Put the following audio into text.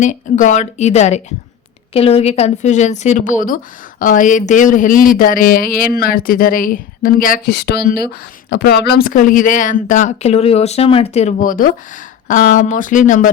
God ಇದ್ದಾರೆ. ಕೆಲವರಿಗೆ confusions ಇರ್ಬೋದು, ದೇವ್ರು ಎಲ್ಲಿದ್ದಾರೆ, ಏನು ಮಾಡ್ತಿದ್ದಾರೆ, ನನಗೆ ಯಾಕೆ ಇಷ್ಟೊಂದು ಪ್ರಾಬ್ಲಮ್ಸ್ಗಳಿದೆ ಅಂತ ಕೆಲವರು ಯೋಚನೆ ಮಾಡ್ತಿರ್ಬೋದು. Mostly number.